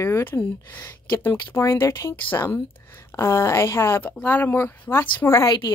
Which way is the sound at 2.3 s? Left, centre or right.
Left.